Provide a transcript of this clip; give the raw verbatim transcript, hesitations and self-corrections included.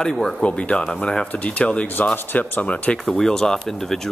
Body work will be done. I'm gonna have to detail the exhaust tips. I'm gonna take the wheels off individually.